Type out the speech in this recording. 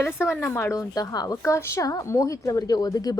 ಕೆಲಸವನ್ನ ಮಾಡುವಂತಹ ಅವಕಾಶ ಮೋಹಿತ್ ರವರಿಗೆ ಒದಗಿ.